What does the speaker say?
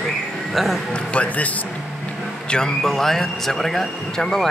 But this jambalaya, is that what I got? Jambalaya.